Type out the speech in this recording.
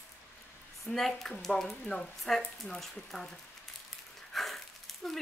Snack Bon, no, no, aspettate. Non mi